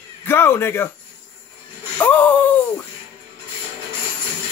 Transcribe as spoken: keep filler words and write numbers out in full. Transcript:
Go, nigga. Oh!